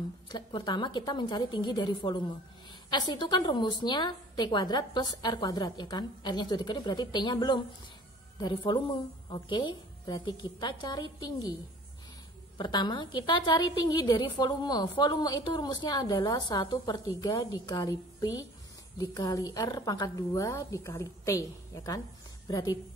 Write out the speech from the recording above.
Pertama kita mencari tinggi dari volume. S itu kan rumusnya T kuadrat plus R kuadrat, ya kan? R-nya sudah dikali berarti T-nya belum. Dari volume. Oke, berarti kita cari tinggi. Pertama, kita cari tinggi dari volume. Volume itu rumusnya adalah 1/3 dikali Pi dikali R pangkat 2 dikali T, ya kan? Berarti